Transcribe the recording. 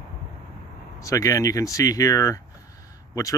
So again, you can see here what's